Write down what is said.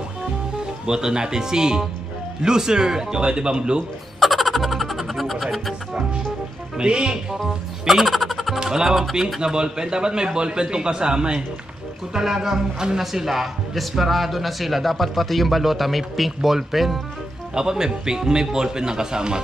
Boto natin si Loser. Pwede bang blue? Hindi mo basahin yung instruction. May pink! Pink? Wala bang pink na ballpen? Dapat may ballpen tong kasama eh. Kung talagang ano na sila, desperado na sila, dapat pati yung balota may pink ballpen. Dapat may pink, may ballpen na kasama.